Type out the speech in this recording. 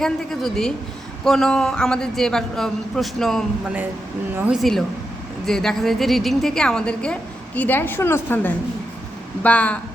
এখান থেকে যদি কোনো আমাদের যে এবার প্রশ্ন মানে হয়েছিল যে দেখা যায় যে রিডিং থেকে আমাদেরকে কি দেয়, শূন্যস্থান দেয় বা।